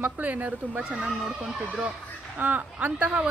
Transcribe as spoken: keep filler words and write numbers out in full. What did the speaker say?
ಮಕ್ಕಳು ಏನಾದ್ರು ತುಂಬ ಚೆನ್ನಾಗಿ ನೋಡ್ಕೊತಿದ್ರು, ಅಂತಹ.